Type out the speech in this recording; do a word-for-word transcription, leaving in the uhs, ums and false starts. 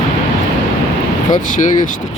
Karşıya geçtik.